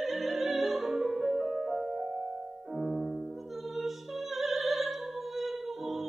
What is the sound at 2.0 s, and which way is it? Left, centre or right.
Music, right.